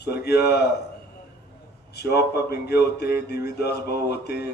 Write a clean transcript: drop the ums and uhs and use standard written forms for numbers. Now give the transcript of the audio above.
स्वर्गीय शिवाप्पा बिंगे होते, देवीदास भाऊ होते.